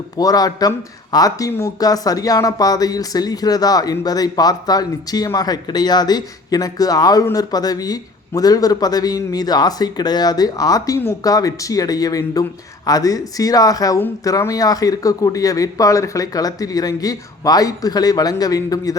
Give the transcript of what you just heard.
போராட்டம். அதிமுக சரியான பாதையில் செல்கிறதா என்பதை பார்த்தால் நிச்சயமாக கிடையாது. எனக்கு ஆளுநர் பதவி, முதல்வர் பதவியின் மீது ஆசை கிடையாது. அதிமுக வெற்றியடைய வேண்டும். அது சீராகவும் திறமையாக இருக்கக்கூடிய வேட்பாளர்களை களத்தில் இறங்கி வாய்ப்புகளை வழங்க வேண்டும்.